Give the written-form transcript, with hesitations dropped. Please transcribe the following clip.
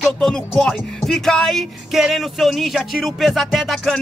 Que eu tô no corre. Fica aí querendo seu ninja, tira o peso até da caneta.